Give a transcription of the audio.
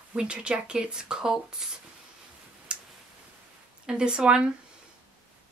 Winter jackets, coats. And this one,